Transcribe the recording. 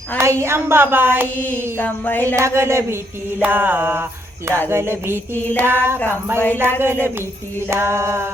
आई अंबाबाई, कांबाई लागल भीतीला, लागल भीतीला, कांबाई लागल भीतीला.